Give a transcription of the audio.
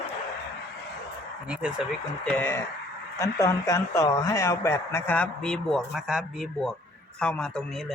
นี่คือสวิตช์กุญแจ ขั้นตอนการต่อให้เอาแบตนะครับ B บวกนะครับ B บวกเข้ามาตรงนี้เลย